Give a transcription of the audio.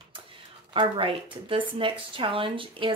All right, this next challenge is